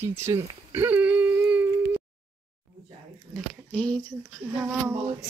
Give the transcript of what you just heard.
Fietsen. Lekker eten gehaald.